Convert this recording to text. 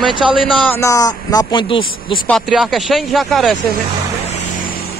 Ali na ponte dos Patriarcas é cheio de jacaré, você vê.